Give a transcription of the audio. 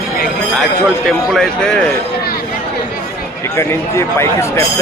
Actual temple అయితే ఇక్కడ నుంచి పైకి స్టెప్స్.